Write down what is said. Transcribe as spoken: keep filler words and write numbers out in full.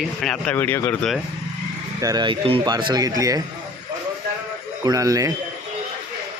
आणि आत्ता व्हिडिओ करतोय. तर इथून पार्सल घेतली आहे कुणालने.